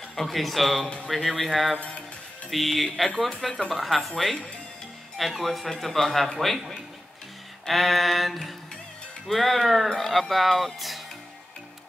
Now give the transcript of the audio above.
Okay, so right here we have the echo effect about halfway, echo effect about halfway, and we're at our about